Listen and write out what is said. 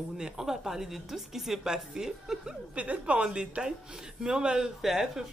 On va parler de tout ce qui s'est passé. Peut-être pas en détail, mais on va le faire.